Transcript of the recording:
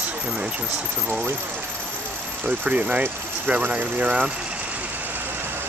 In the entrance to Tivoli. It's really pretty at night. It's too bad we're not going to be around.